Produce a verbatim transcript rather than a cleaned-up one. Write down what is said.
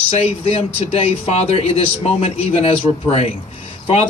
Save them today, Father, in this moment, even as we're praying. Father,